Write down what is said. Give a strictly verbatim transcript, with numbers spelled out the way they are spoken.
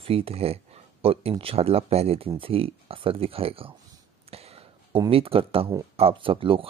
मुफीद है और इंशाअल्लाह पहले दिन से ही असर दिखाएगा। उम्मीद करता हूँ आप सब लोग।